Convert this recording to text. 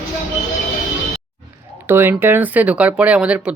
তো এন্ট্রান্সে ঢোকার পরে আমাদের।